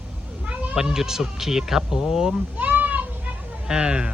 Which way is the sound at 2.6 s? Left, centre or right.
Right.